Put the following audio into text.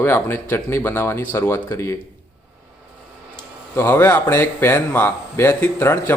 હવે આપણે ચટણી બનાવવાની શરૂઆત કરીએ. તો હવે આપણે એક પેનમાં 2થી 3